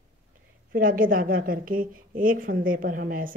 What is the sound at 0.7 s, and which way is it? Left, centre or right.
Speech, right.